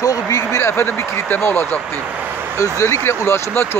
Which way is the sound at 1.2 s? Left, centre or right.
Left.